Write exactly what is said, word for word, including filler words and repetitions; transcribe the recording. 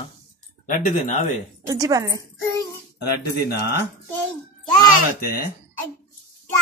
ರಡ್ಡು ದಿನ ಅವೇ. ಇಜ್ಜಿ ಬನ್ನಿ. ರಡ್ಡು ದಿನ ಆವತ್ತೆ.